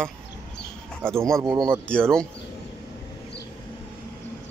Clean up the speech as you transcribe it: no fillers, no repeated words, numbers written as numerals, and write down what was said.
هادو هما البولونات ديالهم.